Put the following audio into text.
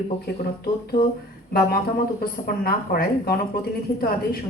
পক্ষে কোনো তথ্য বা মতামত উপস্থাপন না করায় গণপ্রতিনিধিত্ব আদেশ।